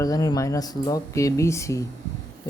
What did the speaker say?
জানি minus log KBC।